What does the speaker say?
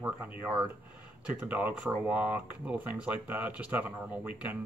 Work on the yard, took the dog for a walk, little things like that. Just have a normal weekend.